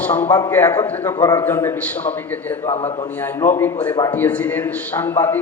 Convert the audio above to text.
সংবাদকে একত্রিত করার জন্য বিশ্বনবীকে যেহেতু আল্লাহ দুনিয়ায় নবী করে পাঠিয়েছিলেন, সাংবাদিক।